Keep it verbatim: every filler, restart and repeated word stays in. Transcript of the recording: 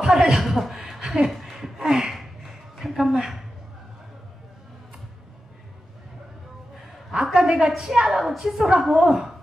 바르려고. 아이, 잠깐만. 아까 내가 치약하고 칫솔하고.